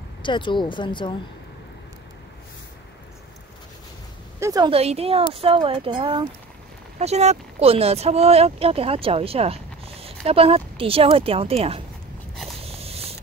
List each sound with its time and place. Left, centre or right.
0.2 s speech: centre
4.4 s speech: centre
12.6 s a sound: right